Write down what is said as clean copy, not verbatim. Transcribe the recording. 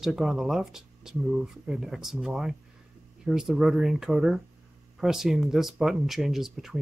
Stick on the left to move in X and Y. Here's the rotary encoder. Pressing this button changes between